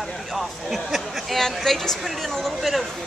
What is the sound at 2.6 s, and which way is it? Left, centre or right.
Speech, centre.